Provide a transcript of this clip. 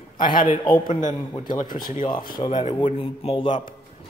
I had it opened and with the electricity off so that it wouldn't mold up.